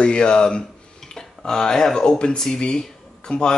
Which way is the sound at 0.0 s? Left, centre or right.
Left.